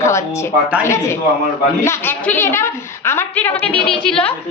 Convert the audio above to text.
খাওয়াচ্ছে, ঠিক আছে? না, অ্যাকচুয়ালি এটা আমার ট্রিট আমাকে দিয়ে দিয়েছিল।